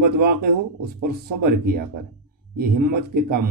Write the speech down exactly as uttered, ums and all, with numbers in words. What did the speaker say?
वाक़ हो उस पर सब्र किया कर। ये हिम्मत के काम।